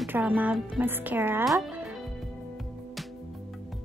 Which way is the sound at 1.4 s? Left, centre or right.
Centre.